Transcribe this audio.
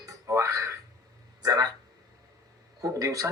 वा, जरा खूप दिवसांनी.